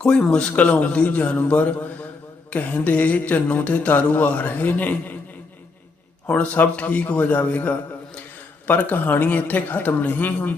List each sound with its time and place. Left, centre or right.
0.0 s speech: centre
6.2 s speech: left